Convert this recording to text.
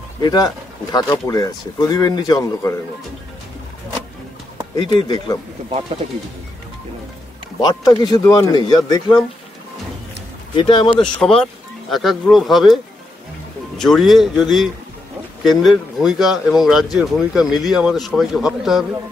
এটা ঢাকা পড়ে আছে, প্রদীপের নিচে অন্ধকারের মতো। এইটাই দেখলাম। বার্তাটা কি? বার্তা কিছু দেওয়ার নেই, যা দেখলাম এটা আমাদের সবার একাগ্রভাবে জড়িয়ে যদি কেন্দ্রের ভূমিকা এবং রাজ্যের ভূমিকা মিলিয়ে আমাদের সবাইকে ভাবতে হবে।